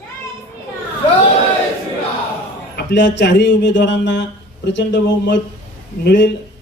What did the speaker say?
आपल्या चारही उमेदवारांना प्रचंड बहुमत मिळेल.